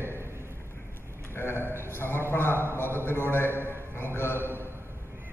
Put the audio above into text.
സമർപ്പണ ബോധത്തിലൂടെ നമുക്ക്.